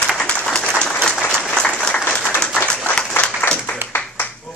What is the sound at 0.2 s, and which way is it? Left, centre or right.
Applause, centre.